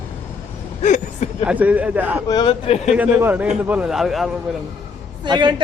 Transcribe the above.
আচ্ছা, এখান থেকে বলেন, এখান থেকে বলেন, আর বলেন। সেকেন্ড।